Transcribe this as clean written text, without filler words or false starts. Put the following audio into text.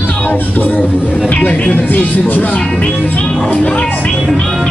House, whatever. Wait for the beat to drop. I'm last, everybody.